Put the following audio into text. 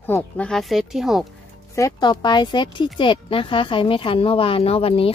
6นะคะเซตที่6เซตต่อไปเซตที่7นะคะใครไม่ทันเมื่อวานเนาะวันนี้